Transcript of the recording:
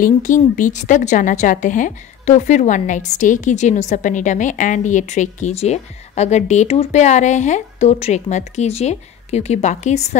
Linking बीच तक जाना चाहते हैं तो फिर one night stay कीजिए नुसा पेनिडा में एंड ये ट्रेक कीजिए। अगर डे टूर पे आ रहे हैं तो ट्रेक मत कीजिए, क्योंकि बाकी